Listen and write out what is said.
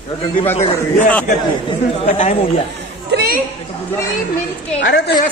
गंदी बातें कर रही है। टाइम हो गया। 3 milk cake. अरे तो यार।